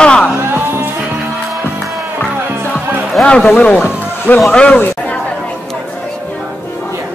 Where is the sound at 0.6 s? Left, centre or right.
Right.